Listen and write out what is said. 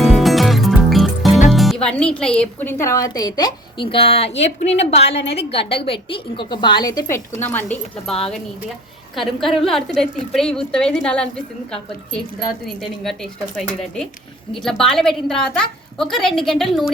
ఇవన్నీ ఇట్లా వేపుకున్న తర్వాత అయితే ఇంకా వేపుకున్న బాల్ అనేది గడ్డకు పెట్టి ఇంకొక బాల్ అయితే పెట్టుకుందామండి. ఇట్లా బాగా నీట్గా కరుం కరుంలో ఆడుతున్నాయి. ఇప్పుడే ఈ ఉత్తమే తినాలనిపిస్తుంది, కాకపోతే చేసిన తర్వాత తింటే ఇంకా టేస్ట్ వస్తాయి చూడండి. ఇంక ఇట్లా బాల్ పెట్టిన తర్వాత ఒక 2 గంటలు నూనె.